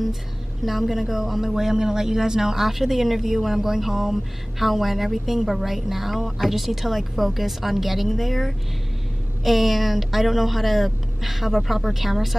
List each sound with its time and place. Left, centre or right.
0.7 s a man's voice: centre